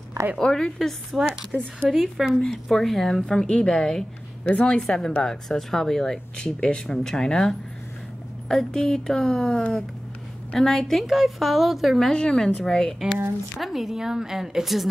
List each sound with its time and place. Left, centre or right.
0.4 s speech: centre
1.1 s a woman's voice: centre
1.9 s a woman's voice: centre
2.4 s a woman's voice: centre
4.5 s speech: left
4.8 s a woman's voice: centre
12.1 s speech: centre
13.6 s a woman's voice: centre